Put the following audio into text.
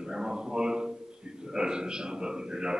Folyamat volt. Itt előzetesen mutatni egy.